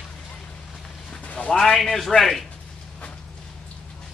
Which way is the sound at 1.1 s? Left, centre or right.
Left.